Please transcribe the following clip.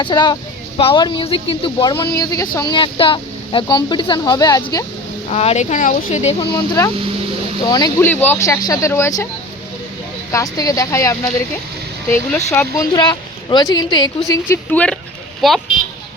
তাছাড়া power music কিন্তু বর্মন মিউজিকের সঙ্গে একটা কম্পিটিশান হবে আজকে। আর এখানে অবশ্যই দেখুন বন্ধুরা, তো অনেকগুলি বক্স একসাথে রয়েছে, কাছ থেকে দেখাই আপনাদেরকে। তো এগুলো সব বন্ধুরা রয়েছে কিন্তু 21 ইঞ্চি 2-এর পপ।